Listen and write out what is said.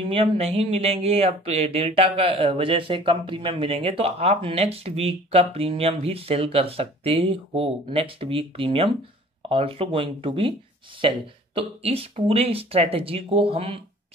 Premium नहीं मिलेंगे या डेल्टा का वजह से कम प्रीमियम मिलेंगे तो आप नेक्स्ट वीक का प्रीमियम भी सेल कर सकते हो। Next week premium also going to be sell. तो इस पूरे स्ट्रेटजी को हम